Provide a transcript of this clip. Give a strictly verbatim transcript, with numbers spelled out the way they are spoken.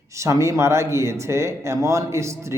স্বামী মারা গিয়েছে এমন স্ত্রী।